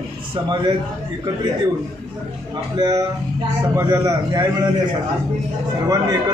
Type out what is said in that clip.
समाजात एकत्रित येऊन आपल्या समाजाला न्याय मिळवण्यासाठी सर्वांनी एकत्र.